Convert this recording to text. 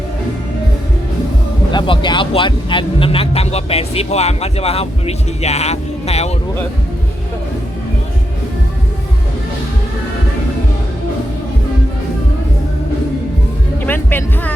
แล้วบอกอย่าเอาผัวอันน้ำหนักต่ำกว่า 80 เพราะว่ามันจะว่าเขาเป็นวิธียาให้เอาด้วย นี่มันเป็นผ้า